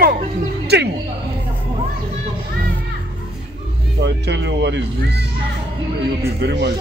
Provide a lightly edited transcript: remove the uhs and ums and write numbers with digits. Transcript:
If I tell you what is this, you'll be very much.